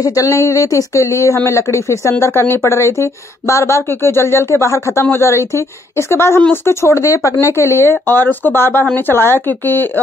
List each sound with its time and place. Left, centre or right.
0.0 s speech: left